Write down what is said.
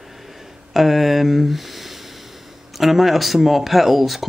And I might have some more petals.